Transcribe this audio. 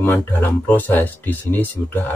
Cuman dalam proses di sini sudah.